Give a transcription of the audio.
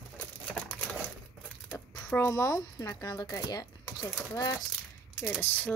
The promo, I'm not gonna look at yet. Save for last. Here are the